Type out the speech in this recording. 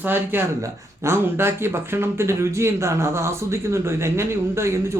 സംസാരിക്കാറില്ല. ആ ഉണ്ടാക്കിയ ഭക്ഷണത്തിന്റെ രുചി എന്താണ്, അത് ആസ്വദിക്കുന്നുണ്ടോ, ഇതെങ്ങനെയുണ്ട് എന്ന്.